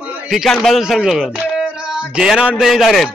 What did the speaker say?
पिकान बाजून सरक जाऊ। जेना अंत जारे।